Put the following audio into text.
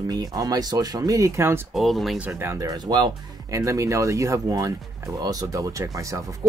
Me on my social media accounts. All the links are down there as well. And let me know that you have won. I will also double check myself, of course.